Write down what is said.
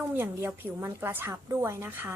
นุ่มอย่างเดียวผิวมันกระชับด้วยนะคะ